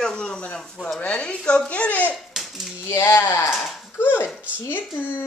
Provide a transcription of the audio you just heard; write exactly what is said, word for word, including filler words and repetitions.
Aluminum foil. Ready? Go get it. Yeah. Good kitten.